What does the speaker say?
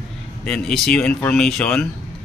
Then ECU information.